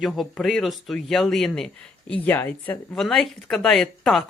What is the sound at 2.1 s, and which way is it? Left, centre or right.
Speech, left.